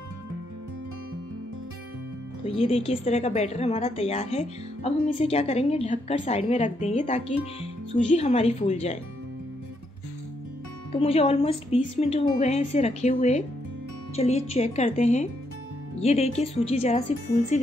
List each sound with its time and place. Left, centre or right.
2.4 s a woman's voice: centre
10.9 s a woman's voice: centre